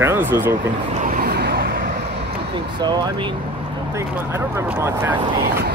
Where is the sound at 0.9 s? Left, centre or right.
Right.